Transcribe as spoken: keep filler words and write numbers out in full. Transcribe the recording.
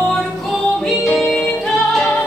Comida.